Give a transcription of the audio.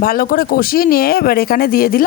ভালো করে কষিয়ে নিয়ে এবার এখানে দিয়ে দিলাম।